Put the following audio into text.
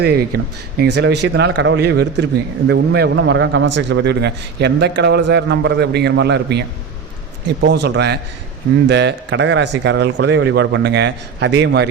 வைக்கணும். நீங்கள் சில விஷயத்தினால கடவுளையே வெறுத்திருப்பீங்க. இந்த உண்மை அப்படின்னா மறக்காம கமெண்ட் செக்ஷனில் பற்றி விடுங்க. எந்த கடவுளை சார் நம்புறது அப்படிங்கிற மாதிரிலாம் இருப்பீங்க. இப்போவும் சொல்கிறேன், இந்த கடகராசிக்காரர்கள் குலதெய்வ வழிபாடு பண்ணுங்கள். அதே மாதிரி.